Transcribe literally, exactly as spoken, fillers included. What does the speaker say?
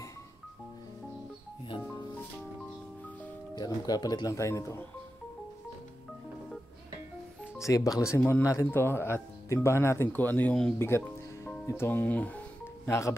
Yan. Kaya magkapalit lang tayo nito. Sige, baklasin muna natin to at timbangan natin kung ano yung bigat nitong nakakabit.